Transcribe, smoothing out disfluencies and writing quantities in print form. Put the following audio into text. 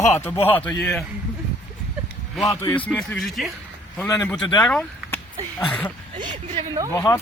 Багато є смислів в житті. Головне не бути деревом. Бревно. Багато.